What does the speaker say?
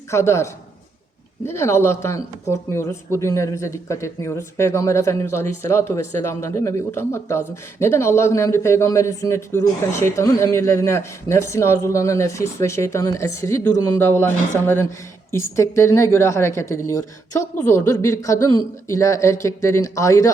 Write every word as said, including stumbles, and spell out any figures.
Kadar. Neden Allah'tan korkmuyoruz? Bu dinlerimize dikkat etmiyoruz? Peygamber Efendimiz Aleyhisselatü Vesselam'dan değil mi? Bir utanmak lazım. Neden Allah'ın emri, peygamberin sünneti dururken şeytanın emirlerine, nefsin arzularına, nefis ve şeytanın esiri durumunda olan insanların isteklerine göre hareket ediliyor? Çok mu zordur bir kadın ile erkeklerin ayrı